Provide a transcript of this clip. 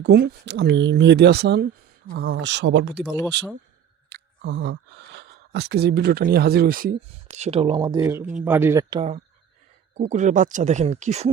আমি মেহেদী হাসান, সবার প্রতি ভালোবাসা। আজকে যে ভিডিওটা নিয়ে হাজির হয়েছি সেটা হলো আমাদের বাড়ির একটা কুকুরের বাচ্চা। দেখেন কি।